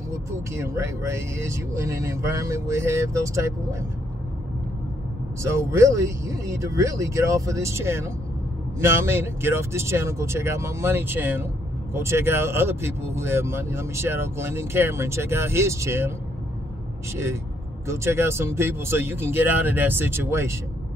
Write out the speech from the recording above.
With Pookie and Ray Ray is you in an environment where have those type of women. So really, you need to really get off of this channel. No, I mean, get off this channel, go check out my money channel. Go check out other people who have money. Let me shout out Glendon Cameron. Check out his channel. Shit, go check out some people so you can get out of that situation.